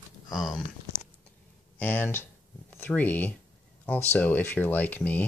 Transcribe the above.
And 3, also if you're like me,